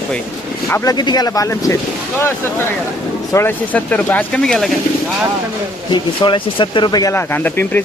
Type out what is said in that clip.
रुपये. आपला किती गेला बालम शेठ? 1670 रुपये. आज कमी गेला का? ठीक आहे, 1670 रुपये गेला कांदा पिंपरी.